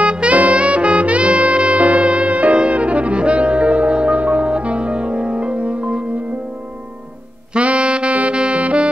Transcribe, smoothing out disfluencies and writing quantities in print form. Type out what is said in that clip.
(no speech)